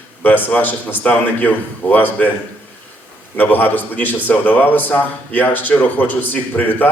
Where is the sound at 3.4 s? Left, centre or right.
Left.